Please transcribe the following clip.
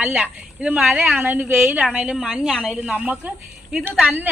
അല്ല, ഇത് മഴയാണേലും വെയിലാണേലും മഞ്ഞാണേലും നമുക്ക് ഇത് തന്നെ.